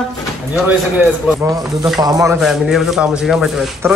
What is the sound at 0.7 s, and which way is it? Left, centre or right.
Speech, centre.